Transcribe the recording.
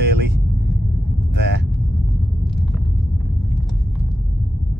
Really there.